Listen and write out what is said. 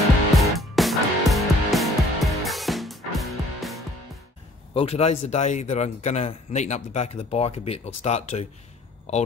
Well, today's the day that I'm going to neaten up the back of the bike a bit, or start to. I'll